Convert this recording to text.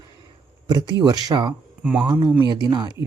ಪ್ರತಿ ವರ್ಷ ಮಹಾನವಮಿಯ ದಿನ.